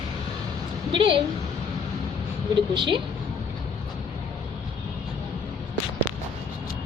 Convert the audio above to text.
ಬಿಡಿ ಬಿಡು ಖುಷಿ.